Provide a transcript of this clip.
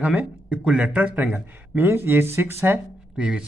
हमें equilateral triangle, means ये 6 है तो ये भी।